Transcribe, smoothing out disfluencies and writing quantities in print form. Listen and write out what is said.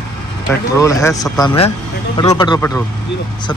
Petrol है 97, petrol petrol petrol.